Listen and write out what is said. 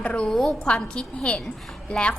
รู้ความคิดเห็นและ